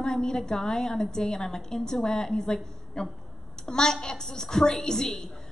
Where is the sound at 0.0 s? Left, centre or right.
Left.